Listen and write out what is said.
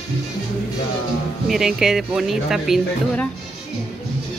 Miren qué bonita pintura.